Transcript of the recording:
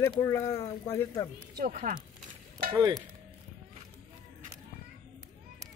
चोखा। चले।